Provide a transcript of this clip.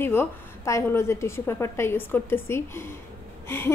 দিব, তাই হলো যে টিস্যু পেপারটা ইউজ করতেছি।